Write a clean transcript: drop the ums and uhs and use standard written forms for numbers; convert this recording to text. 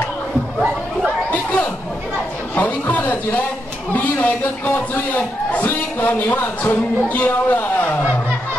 结果，予伊看著一个美丽阁古锥的水姑娘仔春娇啦。